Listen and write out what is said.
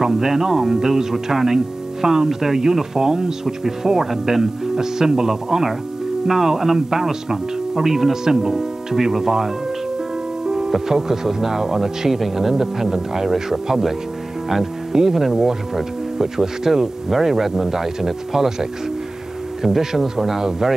From then on, those returning found their uniforms, which before had been a symbol of honour, now an embarrassment or even a symbol to be reviled. The focus was now on achieving an independent Irish Republic, and even in Waterford, which was still very Redmondite in its politics, conditions were now very